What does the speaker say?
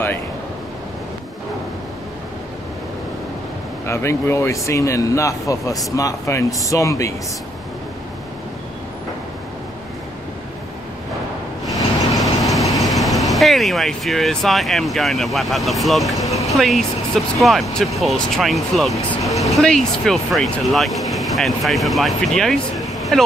I think we've already seen enough of a smartphone zombies. Anyway, viewers, I am going to wrap up the vlog. Please subscribe to Paul's Train Vlogs. Please feel free to like and favourite my videos. And